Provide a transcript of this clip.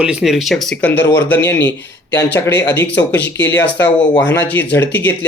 Police निरीक्षक सिकंदर वर्धन यांनी त्यांच्याकडे अधिक चौकशी केली असता व वाहनाची झडती घेतली.